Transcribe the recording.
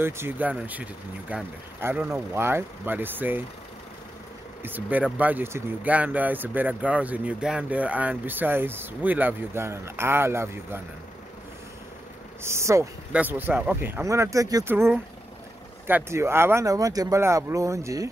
To Uganda and shoot it in Uganda. I don't know why, but they say it's a better budget in Uganda, it's a better girls in Uganda, and besides, we love Uganda. I love Uganda. So that's what's up. Okay, I'm gonna take you through. Kati abaana baba tembalaba bulungi.